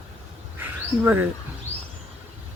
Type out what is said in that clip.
இவர்.